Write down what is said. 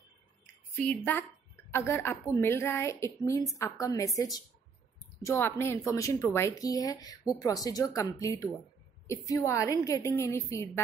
Feedback अगर आपको मिल रहा है, it means आपका मैसेज जो आपने इंफॉर्मेशन प्रोवाइड की है वो प्रोसीजर कंप्लीट हुआ। If you aren't getting any feedback.